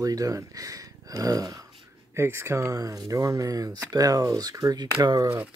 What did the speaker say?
Done. X-Con, Dorman, Spells, Crooked Car Up.